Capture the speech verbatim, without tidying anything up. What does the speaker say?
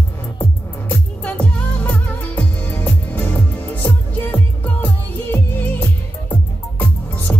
Ta dáma, co tě vykolejí.